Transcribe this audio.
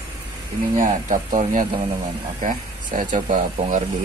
Ininya adaptornya teman-teman. Oke, saya coba bongkar dulu.